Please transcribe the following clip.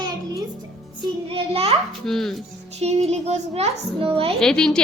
At least Cinderella, Three Villagers Graph, Snow White. এই তিনটে।